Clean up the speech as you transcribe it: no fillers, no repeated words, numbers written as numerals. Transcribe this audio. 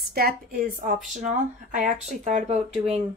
Step is optional. I actually thought about doing